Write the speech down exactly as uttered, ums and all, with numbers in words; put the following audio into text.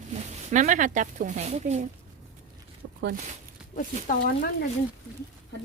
มามาหาจับถุงให้ บ่เป็นหยัง ทุกคน ว่าสิตอนมันน่ะ.